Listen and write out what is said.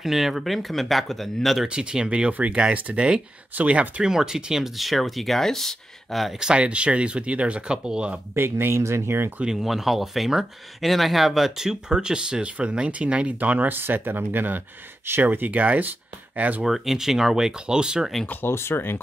Afternoon, everybody. I'm coming back with another TTM video for you guys today. So we have three more TTMs to share with you guys. Excited to share these with you. There's a couple big names in here, including one Hall of Famer. And then I have two purchases for the 1990 Donruss set that I'm going to share with you guys as we're inching our way closer and closer and